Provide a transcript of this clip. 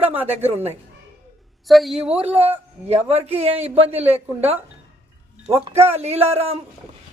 మా దగ్గర ఉన్నాయి. సో ఈ ఊర్లో ఎవరికి ఏం ఇబ్బంది లేకుండా ఒక్క లీలారాం